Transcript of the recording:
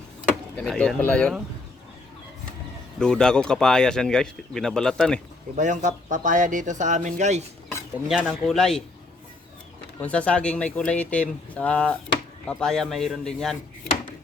Ayan Ganito pala yun. Duda ko kapayas yan guys. Binabalatan eh. Iba yung papaya dito sa amin guys. Ganyan ang kulay. Kung sa saging may kulay itim, sa papaya mayroon din yan.